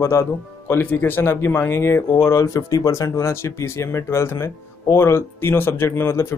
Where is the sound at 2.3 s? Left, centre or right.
Left.